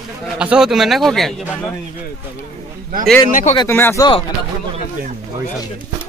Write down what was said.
ଆସ, ତୁମେ ନାଇଁ ଖ କେଁ? ଏ, ନାଇଁ ଖ କେଁ ତୁମେ, ଆସ।